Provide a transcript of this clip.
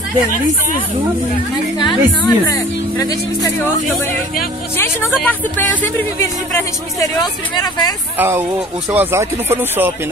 Delícias do Messias. Presente misterioso que eu ganhei. Gente, nunca participei, eu sempre vivi de presente misterioso, primeira vez. Ah, o seu azar que não foi no shopping, né?